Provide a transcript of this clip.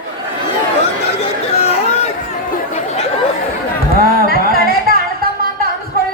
ನನ್ ಕಡೆದ ಅಣ್ತಮ್ಮ ಅಂತ ಅನ್ಸ್ಕೊಳ್ಳಿ.